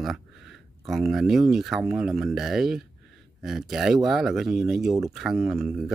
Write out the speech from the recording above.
Còn nếu như không là mình để trễ quá là coi như nó vô đục thân là mình.